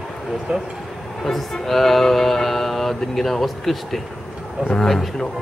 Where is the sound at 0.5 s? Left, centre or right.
Centre.